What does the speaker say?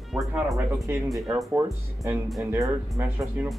We're kind of replicating the Air Force and their men's dress uniform.